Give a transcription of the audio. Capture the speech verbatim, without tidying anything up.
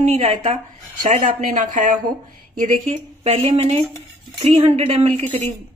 रायता शायद आपने ना खाया हो। ये देखिए, पहले मैंने तीन सौ एम एल के करीब।